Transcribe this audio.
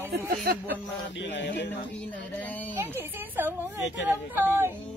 Xin Buôn Ma Thuột Heroin ở đây. Em chỉ xin sớm có người thương thôi.